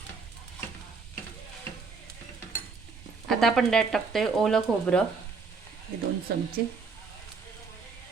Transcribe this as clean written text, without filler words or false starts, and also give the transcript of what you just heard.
आता आपण त्यात टाकतोय ओलं खोबरं, हे 2 चमचे.